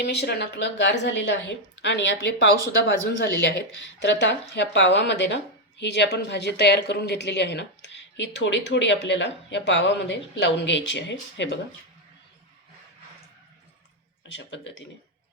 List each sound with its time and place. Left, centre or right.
0.0 s speech: left
14.3 s speech: left